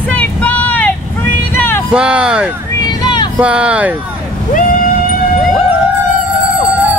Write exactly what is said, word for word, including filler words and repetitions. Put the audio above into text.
Say five, Frida! Five. Frida! Five. Woo!